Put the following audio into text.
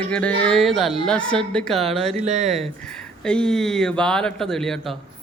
നല്ല രസമുണ്ട് കാണാനില്ലേ. ഈ ബാലട്ട തെളിയാട്ടോ.